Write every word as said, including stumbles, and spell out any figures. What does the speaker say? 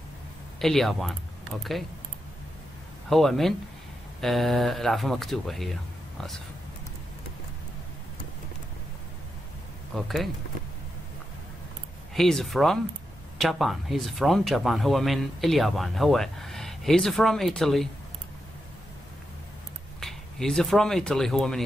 اليابان. Okay، هو من آه العفو، مكتوبة هي، آسف. Okay، he's from Japan. He's from Japan. هو من اليابان. هو he's from Italy. He's from Italy. هو من.